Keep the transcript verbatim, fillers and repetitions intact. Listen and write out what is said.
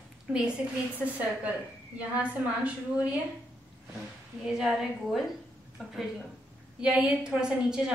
Basically it's a circle. यहाँ से मांग शुरू हो रही है, ये जा रहा है गोल और फिर यूँ, या ये थोड़ा सा नीचे।